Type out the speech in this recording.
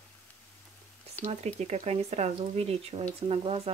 Смотрите, как они сразу увеличиваются на глазах.